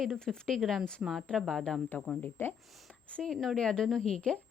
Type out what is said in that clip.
ಇದು 50 ಗ್ರಾಮ್ಸ್ ಮಾತ್ರ ಬಾದಾಮ್ ತೊಗೊಂಡಿದ್ದೆ. ನೋಡಿ, ಅದನ್ನು ಹೀಗೆ.